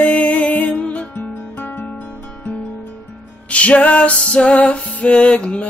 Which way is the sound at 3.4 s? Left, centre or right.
Left.